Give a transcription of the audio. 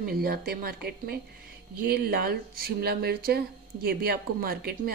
मिल जाते हैं मार्केट में। ये लाल शिमला मिर्च है, ये भी आपको मार्केट में।